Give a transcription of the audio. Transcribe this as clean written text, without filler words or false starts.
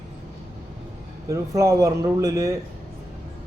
ഒരു ഫ്ലവറിന്റെ ഉള്ളിൽ.